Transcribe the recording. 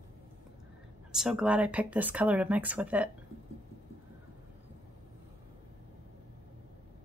I'm so glad I picked this color to mix with it.